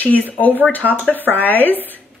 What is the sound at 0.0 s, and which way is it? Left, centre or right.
Speech, left.